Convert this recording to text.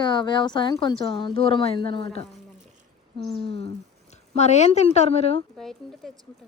వ్యవసాయం కొంచెం దూరం అయిందనమాట. మరి ఏం తింటారు మీరు? బయట నుండి తెచ్చుకుంటాం.